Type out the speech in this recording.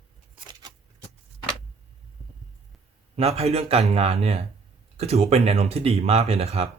หน้าไพ่เรื่องการงานเนี่ยก็ถือว่าเป็นแนวโน้มที่ดีมากเลยนะครับ